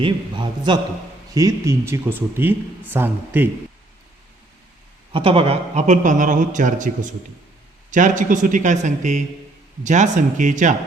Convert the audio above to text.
भाग जातो. ही तीनची कसोटी सांगते. आता बघा, आपण पाहणार आहोत चारची कसोटी. चारची कसोटी काय सांगते? ज्या संख्येच्या